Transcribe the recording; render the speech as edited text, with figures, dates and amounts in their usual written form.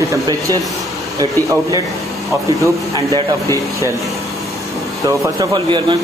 The temperatures at the outlet of the tube and that of the shell. So first of all, we are going